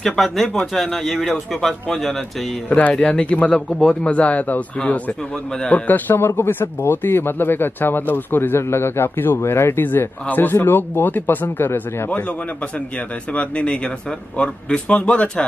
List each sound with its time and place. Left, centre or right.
0.0 s a man's voice: centre
2.7 s a man's voice: centre; by 12.1 s left
13.3 s a man's voice: centre